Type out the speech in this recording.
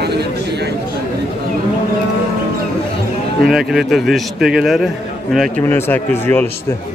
12 litr deyishibdi egalari, 12 million 800 ga olishdi.